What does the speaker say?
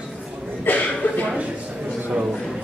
So.